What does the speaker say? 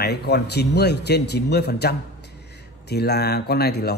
Máy còn 90 trên 90%. Thì là con này thì là.